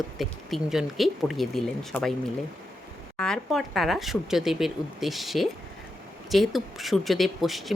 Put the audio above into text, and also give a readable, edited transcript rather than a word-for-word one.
প্রত্যেক তিনজনকেই পরিয়ে দিলেন সবাই মিলে। তারপর তারা সূর্যদেবের উদ্দেশ্যে, যেহেতু সূর্যদেব পশ্চিম